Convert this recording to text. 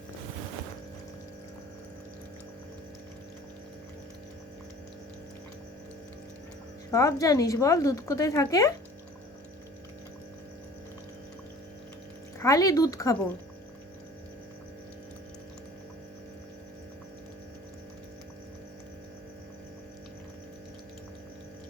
সব জানিস, বল দুধ কোথায় থাকে? খালি দুধ খাবো।